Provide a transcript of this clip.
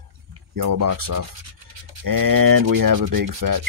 Yellow box off. And we have a big fat